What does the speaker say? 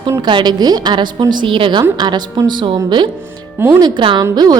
spoon கடுகு, அரை spoon சீரகம், அரை ஸ்பூன் சோம்பு, 3 கிராம்பு,